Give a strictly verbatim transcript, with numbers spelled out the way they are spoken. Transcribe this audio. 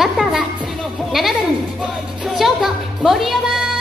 バッターはななばんショート森山。